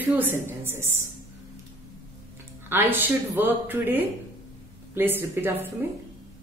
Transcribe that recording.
Few sentences. I should work today. Please repeat after me.